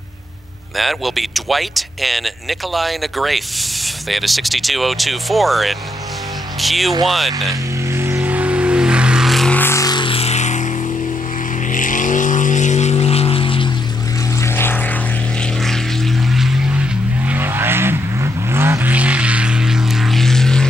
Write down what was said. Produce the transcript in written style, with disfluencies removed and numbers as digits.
That will be Dwight and Nikolai Nagrafe. They had a 62.024 in Q1.